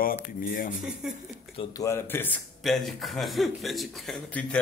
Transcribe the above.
Mesmo. Tu olha pra esse pé de cana aqui. Pé de cana. Tu.